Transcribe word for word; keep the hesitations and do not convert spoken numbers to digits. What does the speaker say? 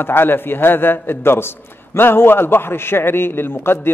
وتعالى في هذا الدرس. ما هو البحر الشعري للمقدمة؟